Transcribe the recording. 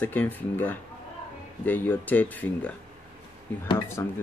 Second finger, then your third finger. You have something.